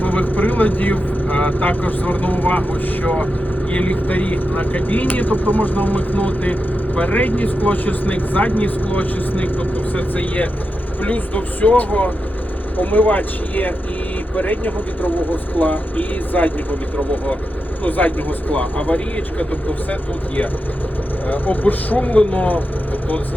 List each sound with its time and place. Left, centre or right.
0.0 s speech: left
17.8 s speech: left